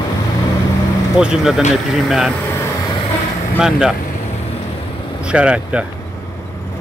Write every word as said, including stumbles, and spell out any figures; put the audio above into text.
O cümlədən də biri mən. Mən də bu şəraitdə.